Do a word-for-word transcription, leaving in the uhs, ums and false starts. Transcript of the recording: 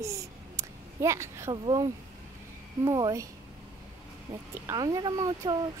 Ja, gewoon mooi. Met die andere motor.